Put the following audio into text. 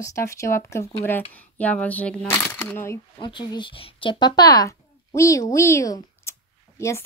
Zostawcie łapkę w górę. Ja was żegnam. No i oczywiście papa. Wiu, wiu. Jest.